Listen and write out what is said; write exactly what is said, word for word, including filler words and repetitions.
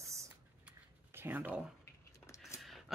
Candle.